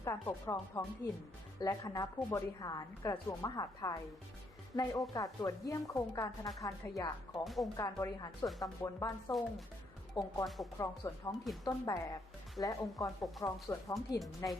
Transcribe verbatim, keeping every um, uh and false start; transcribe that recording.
การปกครองท้องถิ่น และคณะผู้บริหารกระทรวงมหาดไทย ในโอกาสตรวจเยี่ยมโครงการธนาคารขยะขององค์การบริหารส่วนตำบลบ้านซ่ง องค์กรปกครองส่วนท้องถิ่นต้นแบบ และองค์กรปกครองส่วนท้องถิ่นใน